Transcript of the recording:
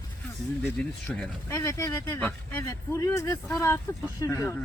Sizin dediğiniz şu herhalde. Evet. Bak. Evet, vuruyor ve sarartıp düşürüyor.